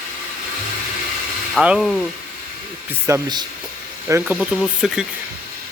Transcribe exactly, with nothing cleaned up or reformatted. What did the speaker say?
Au, pislenmiş. Ön kaputumuz sökük.